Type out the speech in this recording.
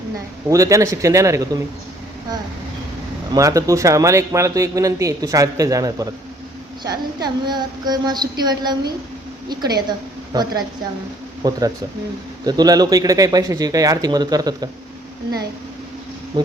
नाही. उद्या त्यांना शिक्षण देणार आहे का तुम्ही? हा. मग आता तू मला तू एक विनंती आहे, तू शाळेत कधी जाणार परत? शाळेत त्यामुळे आता मला सुट्टी वाटला, मी इकडे येतो पत्राचा. होत्राचं. तर तुला लोक इकडे काही पैशाची काही आर्थिक मदत करतात का? नाही. मग?